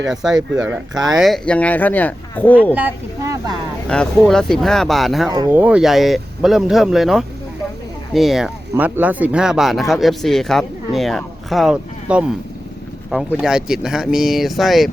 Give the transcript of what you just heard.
กับไส้เผือกละขายยังไงครับเนี่ย คู่ ละ15 บาท คู่ละ15 บาทนะฮะโอ้โหใหญ่เริ่มเทิมเลยเนาะ นี่มัดละ15 บาทนะครับ FC ครับเนี่ยข้าวต้ม ของคุณยายจิตนะฮะมีไส้